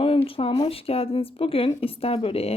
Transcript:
Ve mutfağıma hoş geldiniz. Bugün ister böreğe,